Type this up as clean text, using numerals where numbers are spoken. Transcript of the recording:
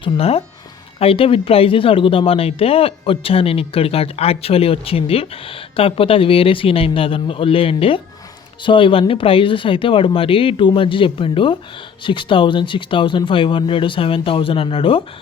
అయితే వీటి ప్రైజెస్ అడుగుదామని అయితే వచ్చాను నేను ఇక్కడికి. యాక్చువల్లీ వచ్చింది, కాకపోతే అది వేరే సీన్ అయింది, అది వదిలేయండి. సో ఇవన్నీ ప్రైజెస్ అయితే వాడు మరీ టూ మచ్ చెప్పిండు. 6,000, 6,500, 7,000 అన్నాడు.